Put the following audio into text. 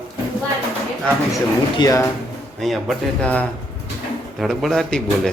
આ શું છે? મુઠિયા, અહીંયા બટેટા, ધડબડાટી બોલે.